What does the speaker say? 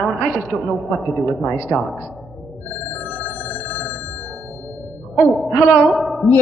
I just don't know what to do with my stocks. Oh, hello?